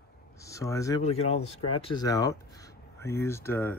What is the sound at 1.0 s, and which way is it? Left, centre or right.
Speech, left.